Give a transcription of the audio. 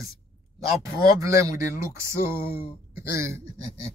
Na problem we dey look so.